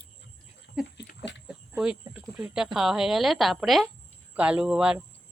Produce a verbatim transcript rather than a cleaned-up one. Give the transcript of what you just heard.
কুটুরিটা খাওয়া হয়ে গেলে তারপরে কালু আবার।